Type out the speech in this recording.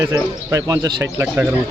প্রায় 50-60 লাখ টাকার মতো।